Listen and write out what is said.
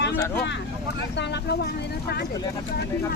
สาธุ ตารับระวังเลยนะคะเดี๋ยวจะมีเจ้าหน้าที่มา